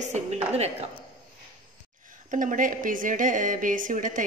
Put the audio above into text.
സിമ്മിലൊന്ന് വെക്കാം. അപ്പം നമ്മുടെ പിസ്സയുടെ ബേസ് ഇവിടെ.